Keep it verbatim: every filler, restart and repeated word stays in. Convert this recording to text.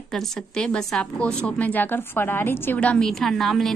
कर सकते हैं। बस आपको शॉप में जाकर फरारी चिवड़ा मीठा नाम लेना।